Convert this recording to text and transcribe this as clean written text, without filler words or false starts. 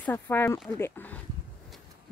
Sa farm uli.